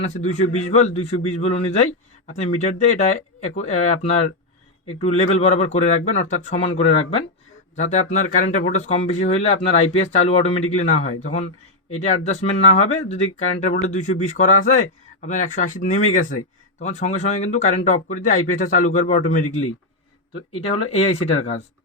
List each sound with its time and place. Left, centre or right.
0.5 s a man's voice: left